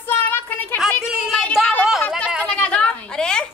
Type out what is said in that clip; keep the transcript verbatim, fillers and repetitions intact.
सावा खने के ठीक नु माई के दा हो, लगा लगा दे। अरे।